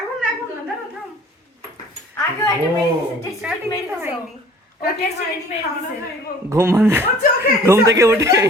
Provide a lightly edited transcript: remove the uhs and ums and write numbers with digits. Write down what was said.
আগে একটা মেরে দিছে, টেস্ট মেরে দিছে। ও টেস্ট মেরে দিছে। ঘুম থেকে উঠে।